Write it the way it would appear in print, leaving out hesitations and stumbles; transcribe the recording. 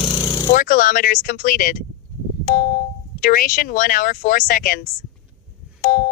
4 kilometers completed. Duration 1 hour 4 seconds.